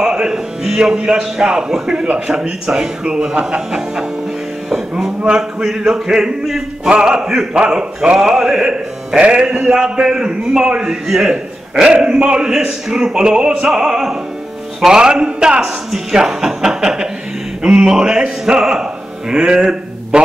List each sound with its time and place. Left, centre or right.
0.0 s music: centre
0.9 s a man's voice: centre
4.6 s music: centre
5.2 s a man's voice: centre
6.9 s a man's voice: centre
15.6 s a man's voice: centre